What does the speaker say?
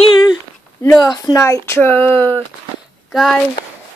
Nerf Nitro, guys.